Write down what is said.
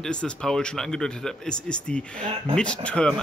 Ist, dass Paul schon angedeutet hat, es ist die Midterm.